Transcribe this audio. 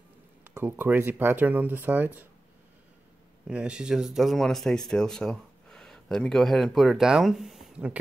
Cool crazy pattern on the sides. Yeah, she just doesn't want to stay still, so let me go ahead and put her down.